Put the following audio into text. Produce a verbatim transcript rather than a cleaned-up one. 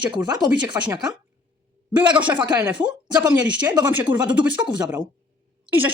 Kurwa? Pobicie Kwaśniaka? Byłego szefa K N F u? Zapomnieliście? Bo wam się kurwa do dupy skoków zabrał. I że